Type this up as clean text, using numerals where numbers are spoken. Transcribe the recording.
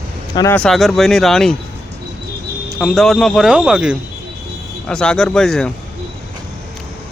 અને આ સાગરભાઈની રાણી અમદાવાદમાં ફરે હો. બાકી આ સાગરભાઈ છે.